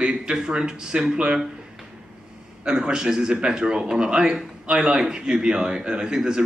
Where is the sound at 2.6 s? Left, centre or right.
Centre.